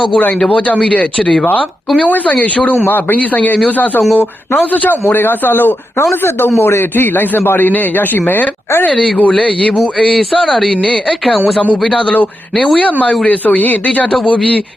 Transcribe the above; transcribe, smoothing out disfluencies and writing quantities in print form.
ကိုယ်တိုင်သဘောကျမိတဲ့အချက်တွေပါ။ကိုမျိုးဝင်းဆိုင်ကယ် showroom မှာဘိန်းကြီးဆိုင်ကယ်အမျိုးအစားစုံကို2016 model ကစလို့2023 model အထိလိုင်စင်ပါတွေနဲ့ရရှိမယ်။အဲ့ဒီတွေကိုလည်းရေဘူးအေးစတာတွေနဲ့အခန့်ဝန်ဆောင်မှုပေးထားသလိုနေဝီရမာယူတွေဆိုရင်တေချာထုတ်ဖို့ပြီး။